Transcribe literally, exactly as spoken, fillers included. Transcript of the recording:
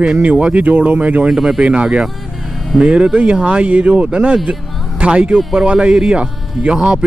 Pen नहीं हुआ कि जोड़ों में जॉइंट में पेन आ गया। मेरे तो यहाँ ये जो होता है ना थाई के ऊपर वाला एरिया, यहाँ पे।